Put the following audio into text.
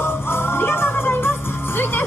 ありがとうございます。続いて。